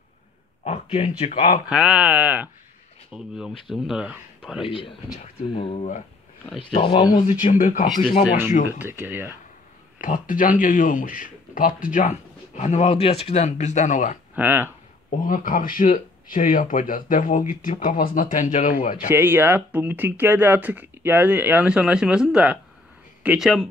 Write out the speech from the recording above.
Ak gençlik ak. Ha. Olmuyormuş bunlara. Para için. Çaktırma baba. İşte Davamız için bir kalkışma başlıyor. Teker ya. Patlıcan geliyormuş. Patlıcan. Hani vardı ya eskiden bizden olan. Ha. Ona karşı şey yapacağız. Defol git deyip kafasına tencere vuracağız. Şey ya, bu mitinglerde artık yani yanlış anlaşılmasın da geçen.